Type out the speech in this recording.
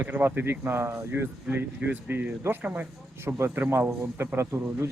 Закривати вікна OSB дошками, щоб тримало температуру. Люди.